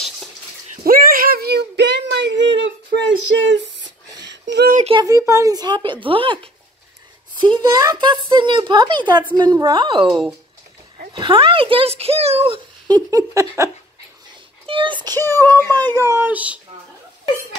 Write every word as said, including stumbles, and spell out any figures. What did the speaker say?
Where have you been, my little precious? Look, everybody's happy. Look. See that? That's the new puppy. That's Monroe. Hi, there's Koo. There's Koo. Oh my gosh.